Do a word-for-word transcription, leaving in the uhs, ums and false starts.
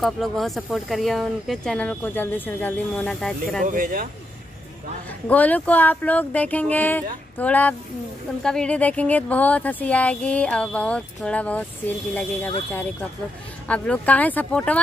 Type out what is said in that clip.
आप लोग बहुत सपोर्ट करिए, उनके चैनल को जल्दी से जल्दी मोनेटाइज करा दीजिए। गोलू को आप लोग देखेंगे, थोड़ा उनका वीडियो देखेंगे तो बहुत हंसी आएगी और बहुत थोड़ा बहुत सील भी लगेगा बेचारे को। आप लोग आप लोग कहाँ सपोर्टवा।